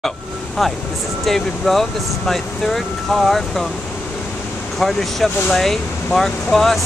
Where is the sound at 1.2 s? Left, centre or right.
Centre.